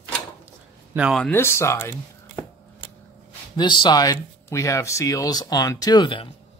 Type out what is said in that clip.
Now on this side we have seals on two of them.